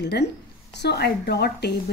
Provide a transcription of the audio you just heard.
Children, so I draw table.